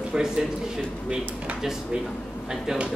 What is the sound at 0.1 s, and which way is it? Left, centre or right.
Speech, centre.